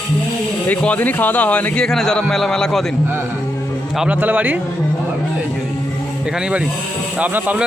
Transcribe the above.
এই কদিনই খাওয়া দাওয়া হয় নাকি এখানে? যারা মেলা মেলা কদিন? আপনার তাহলে বাড়ি এখানেই বাড়ি? আপনার পাবলিক।